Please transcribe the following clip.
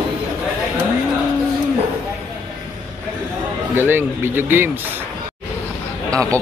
Galing, video games. Ah,